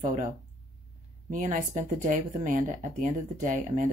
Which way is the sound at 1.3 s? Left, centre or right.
Right.